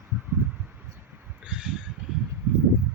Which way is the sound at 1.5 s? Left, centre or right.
Centre.